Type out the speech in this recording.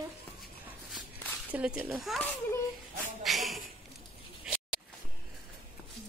चलो चलो।